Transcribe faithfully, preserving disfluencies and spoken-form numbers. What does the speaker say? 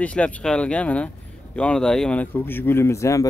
Ishlab chiqarilgan mana yonidagi mana ko'k Jigulimiz ham.